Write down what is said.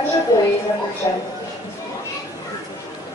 Także po jej zakończeniu.